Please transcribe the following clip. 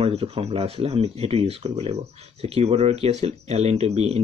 যিটো ফৰ্মুলা আছিলে, আমি সেইটো ইউজ কৰিব লাগিব। চ' কিউবইডৰ কি আছিল? L into B.